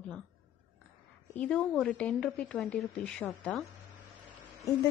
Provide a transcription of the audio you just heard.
இதுவும் ஒரு 10 rupee 20 rupee shop தான். இந்த.